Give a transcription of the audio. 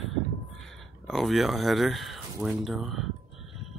LVL header, window.